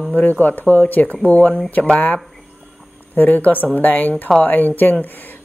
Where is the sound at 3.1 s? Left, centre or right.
Left.